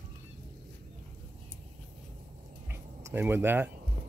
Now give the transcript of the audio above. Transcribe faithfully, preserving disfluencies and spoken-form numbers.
And with that,